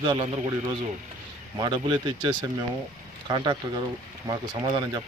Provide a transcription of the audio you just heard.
అందరూ కూడా ఈరోజు మా డబ్బులు అయితే ఇచ్చేసాం మేము, కాంట్రాక్టర్ గారు మాకు సమాధానం చెప్ప.